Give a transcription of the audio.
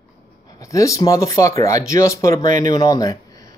This motherfucker, I just put a brand new one on there.